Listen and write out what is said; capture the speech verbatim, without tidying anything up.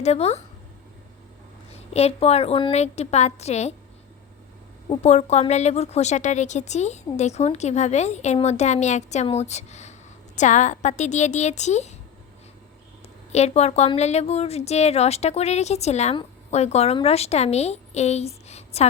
দেব। এরপর অন্য একটি পাত্রে উপর কমলা লেবুর খোসাটা রেখেছি, দেখুন কিভাবে। এর মধ্যে আমি এক চামচ চা পাতি দিয়ে দিয়েছি। এরপর কমলা লেবুর যে রসটা করে রেখেছিলাম, ওই গরম রসটা আমি এই।